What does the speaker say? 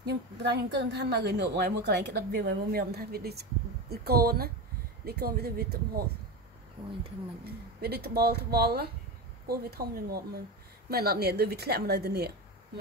ខ្ញុំតែខ្ញុំគិតថានៅឯនោះមកមើលកន្លែងក្តិតវាមកមើលមានថាវាដូចកូនណាដូចកូនវាត្បល់ អូយធ្វើម៉េច វាដូចត្បល់ត្បល់ណាពោះវាធំជាងងាប់នឹងមែនអត់នេះដូចវាធ្លាក់មកនៅទៅនេះ។